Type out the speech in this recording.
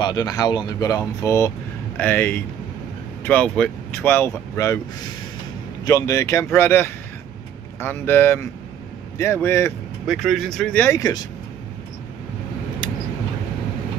I don't know how long they've got it on for. A 12 row John Deere Kemper header, and yeah, we're cruising through the acres.